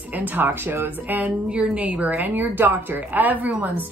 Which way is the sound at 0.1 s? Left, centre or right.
Right.